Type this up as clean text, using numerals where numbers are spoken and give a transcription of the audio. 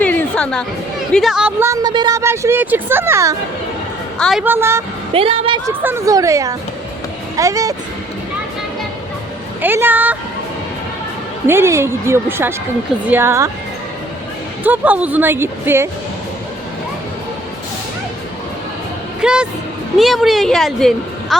Aferin sana. Bir de ablanla beraber şuraya çıksana. Aybala beraber çıksanız oraya. Evet. Ela. Nereye gidiyor bu şaşkın kız ya? Top havuzuna gitti. Kız niye buraya geldin?